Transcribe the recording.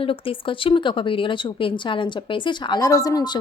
Look తీసుకొచ్చి మీకు ఒక వీడియోలో చూపించాలని చెప్పేసి చాలా రోజుల నుంచి.